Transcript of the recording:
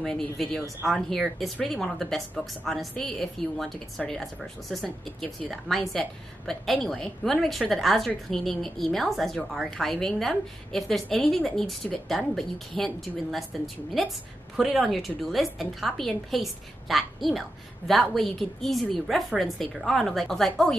Many videos on here. It's really one of the best books, honestly, if you want to get started as a virtual assistant. It gives you that mindset. But anyway, you want to make sure that as you're cleaning emails, as you're archiving them, if there's anything that needs to get done but you can't do in less than 2 minutes, put it on your to-do list and copy and paste that email. That way you can easily reference later on of like, oh.